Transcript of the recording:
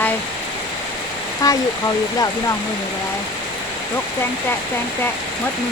พายุเข้าอีกแล้วพี่น้อง มื้อนี้ก็ได้ ตกแซงแซะแซงแซะหมดมื้